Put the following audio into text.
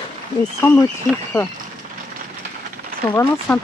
Et sans motif. Ils sont vraiment sympas.